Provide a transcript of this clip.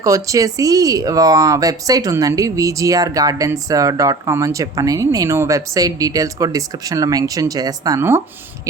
వచ్చేసి వెబ్సైట్ ఉందండి, vgrgardens.com అని చెప్పని. నేను వెబ్సైట్ డీటెయిల్స్ కూడా డిస్క్రిప్షన్లో మెన్షన్ చేస్తాను.